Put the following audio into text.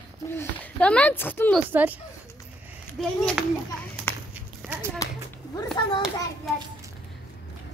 Və mən çıxdım dostlar. Belli bilirlər. Vurursan onu təriflər.